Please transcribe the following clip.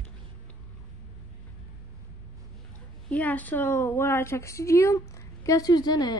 Yeah, so what I texted you, guess who's in it?